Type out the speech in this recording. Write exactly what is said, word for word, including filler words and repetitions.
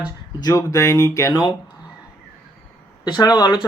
যোগ দেয়নি কেন? এছাড়াও আলোচনা।